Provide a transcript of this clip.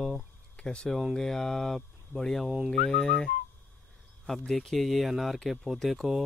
कैसे होंगे आप? बढ़िया होंगे। अब देखिए ये अनार के पौधे को।